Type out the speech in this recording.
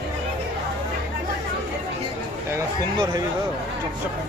একদম সুন্দর হেভি তো, চকচক।